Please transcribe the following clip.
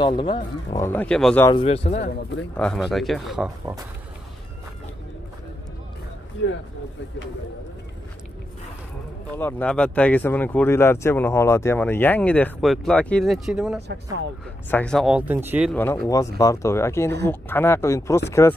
Oldimi? Bo'ldi aka, bozoringiz bersin. Rahmat aka. Xo'p, xo'p. Ular navbatdagisi buni ko'ringlarchi, buni holati ham mana yangidek qilib qo'yibdilar. Aka, yil nechi edi buni? 86. 86-yil mana UAZ Bartoviy. Aka, endi bu qanaqa, endi просто.